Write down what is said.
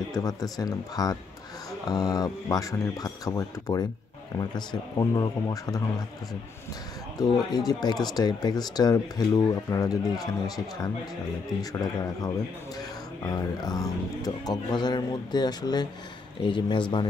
দেখতে পাচ্ছেন ভাত, বাসনের ভাত খাবো একটু পরে। আমার কাছে অন্যরকম অসাধারণ লাগতেছে। তো এই যে প্যাকেজটা, এই প্যাকেজটার ভ্যালু আপনারা যদি এখানে এসে খান তাহলে 300 টাকা রাখা হবে। আর তো কক্সবাজারের মধ্যে আসলে এই যে মেজবানের।